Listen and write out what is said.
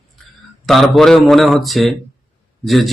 তারপরেও মনে হচ্ছে যে।